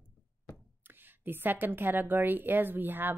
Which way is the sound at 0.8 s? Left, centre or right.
Right.